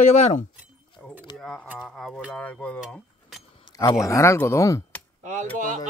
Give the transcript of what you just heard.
Llevaron? A volar algodón. A volar algodón.